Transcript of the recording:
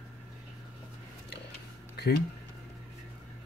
Okay.